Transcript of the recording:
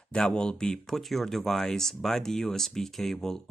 That will be put your device by the USB cable.